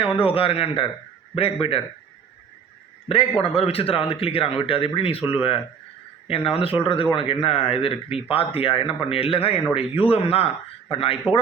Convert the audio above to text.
வந்து உட்காருங்கன்ட்டார். பிரேக் போயிட்டார். பிரேக் போன பிறகு விசித்ரா வந்து கிழிக்கிறாங்க விட்டு, அது எப்படி நீ சொல்லுவ, என்னை வந்து சொல்கிறதுக்கு உனக்கு என்ன இது இருக்குது, நீ பார்த்தியா, என்ன பண்ணியா? இல்லைங்க என்னுடைய யூகம் தான், பட் நான் இப்போ கூட.